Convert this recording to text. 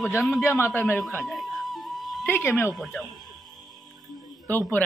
को जन्म दिया, माता मेरे को खा जाएगा, ठीक है मैं ऊपर जाऊंगी। तो ऊपर।